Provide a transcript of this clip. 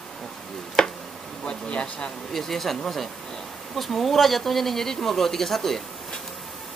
Oh, gitu. Buat hiasan. Iya, hiasan masa ya? Iya. Bos murah jatuhnya nih, jadi cuma berapa? 31 ya?